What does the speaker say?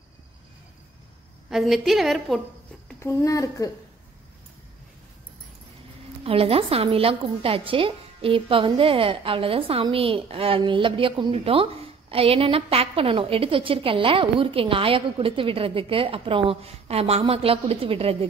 அது நெத்தியில வேற புண்ணா இருக்கு. அவ்வளோதான், சாமியெல்லாம் கும்பிட்டாச்சு. இப்போ வந்து அவ்வளோதான், சாமி நல்லபடியாக கும்பிட்டுட்டோம். என்னென்னா பேக் பண்ணணும், எடுத்து வச்சிருக்கேன்ல ஊருக்கு எங்கள் ஆயாவுக்கு கொடுத்து விடுறதுக்கு, அப்புறம் மாமாக்கெல்லாம் கொடுத்து விடுறதுக்கு.